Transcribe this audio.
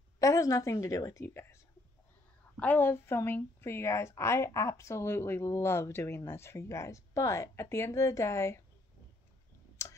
That has nothing to do with you guys. I love filming for you guys. I absolutely love doing this for you guys. But at the end of the day,